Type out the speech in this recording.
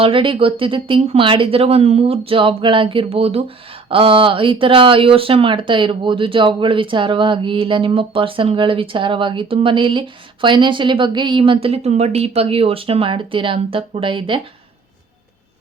Already ಗೊತ್ತಿದೆ, think ಮಾಡಿದರೆ ಒಂದು ಮೂರು ಜಾಬ್ಗಳಾಗಿರ್ಬೋದು, ಈ ಥರ ಯೋಚನೆ ಮಾಡ್ತಾ ಇರ್ಬೋದು ಜಾಬ್ಗಳ ವಿಚಾರವಾಗಿ, ಇಲ್ಲ ನಿಮ್ಮ ಪರ್ಸನ್ಗಳ ವಿಚಾರವಾಗಿ. ತುಂಬಾ ಇಲ್ಲಿ ಫೈನಾನ್ಷಿಯಲಿ ಬಗ್ಗೆ ಈ ಮಂತಲ್ಲಿ ತುಂಬ ಡೀಪಾಗಿ ಯೋಚನೆ ಮಾಡ್ತೀರಾ ಅಂತ ಕೂಡ ಇದೆ.